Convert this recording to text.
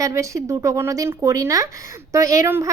বেশি দুটো কোনো দিন করি না। তো এরমভাবে।